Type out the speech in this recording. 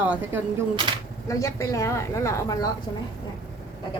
ต่อซะจนยุ่ง เราเย็บไปแล้วอ่ะแล้วเราเอามาเลาะใช่ไหมเนี่ยเราจะ